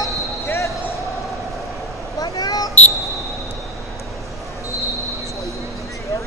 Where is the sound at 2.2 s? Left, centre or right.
Left.